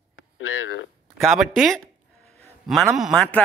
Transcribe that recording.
లేదు. కాబట్టి మనం